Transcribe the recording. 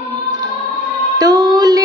तोल।